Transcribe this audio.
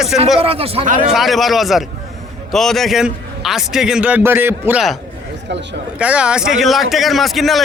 12,500। তো দেখেন আজকে কিন্তু একবারে পুরা কাকা, আজকে কি লাখ টাকার মাছ কিনা?